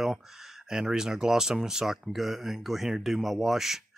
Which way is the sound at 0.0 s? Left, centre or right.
Centre.